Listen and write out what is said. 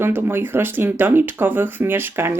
Moich roślin doniczkowych w mieszkaniu.